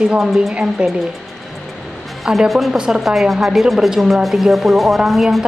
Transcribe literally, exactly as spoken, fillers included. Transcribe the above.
Sihombing M P D. Adapun peserta yang hadir berjumlah tiga puluh orang yang